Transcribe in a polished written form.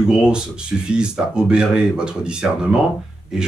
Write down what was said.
Grosses suffisent à obérer votre discernement, et je